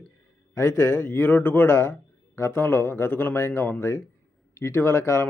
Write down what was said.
అయితే ఈ రోడ్డు కూడా గతంలో గతుకులమయంగా ఉంది. ఇటీవల కాలం.